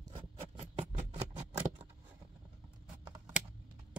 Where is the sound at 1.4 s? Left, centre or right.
Centre.